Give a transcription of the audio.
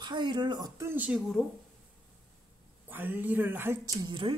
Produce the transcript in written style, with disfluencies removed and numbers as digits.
파일을 어떤 식으로 관리를 할지를.